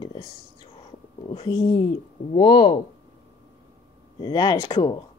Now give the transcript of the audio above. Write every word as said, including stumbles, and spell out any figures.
Do this. Whoa. That is cool.